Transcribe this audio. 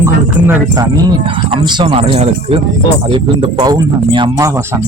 உங்களுக்குன்னு ஒரு தனி அம்சம் நிறையா இருக்குது. அதே போல் இந்த பௌர்ணமி, அமாவாசை.